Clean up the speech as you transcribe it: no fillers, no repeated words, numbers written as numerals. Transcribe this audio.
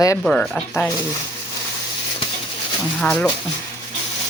Liver, atay. Panghalo.